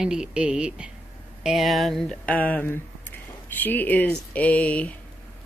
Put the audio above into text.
98, and she is a